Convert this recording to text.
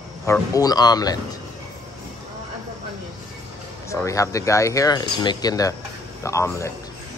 Her own omelet. So we have the guy here is making the omelet.